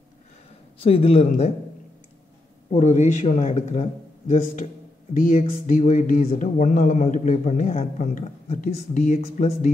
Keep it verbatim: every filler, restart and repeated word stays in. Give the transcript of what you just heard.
So இதிலிருந்து ஒரு ratio நான் எடுக்கிறேன். Just dx dy டிசெட்டை ஒன்னால் மல்டிப்ளை பண்ணி ஆட் பண்ணுறேன். That is dx plus d.